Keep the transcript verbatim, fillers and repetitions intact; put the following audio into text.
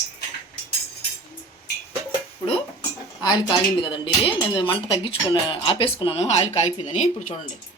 ఇప్పుడు ఆయిల్ కాగింది కదండి, ఇది నేను మంట తగ్గించుకున్నా, ఆపేసుకున్నాను, ఆయిల్ కాగిపోయిందని. ఇప్పుడు చూడండి.